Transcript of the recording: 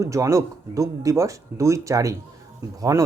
জনক দুঃখ দিবস দুই চারি। ভন।